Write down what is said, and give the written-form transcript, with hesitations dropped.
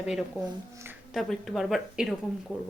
এরকম, তারপর একটু বারবার এরকম করবো।